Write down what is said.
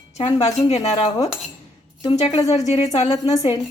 छान भाजून घेणार आहोत. तुमच्याकडे जर जिरे चालत नसेल.